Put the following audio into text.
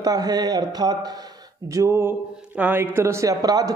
है, अर्थात जो एक तरह से अपराध।